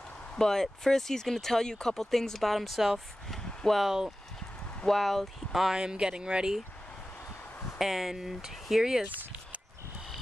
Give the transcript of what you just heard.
But first he's going to tell you a couple things about himself while I'm getting ready. And here he is.